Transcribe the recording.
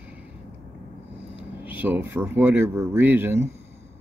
So for whatever reason,